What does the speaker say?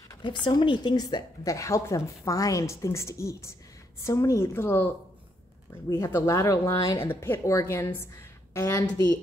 They have so many things that help them find things to eat. So many little, we have the lateral line and the pit organs and the